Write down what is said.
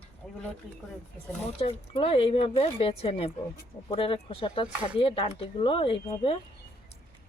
এগুলো কি করে বেছে নেব? মোচাগুলো এইভাবে বেছে নেব, উপরের খোসাটা ছাড়িয়ে ডাঁটিগুলো এইভাবে।